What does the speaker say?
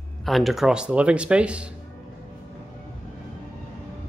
And across the living space.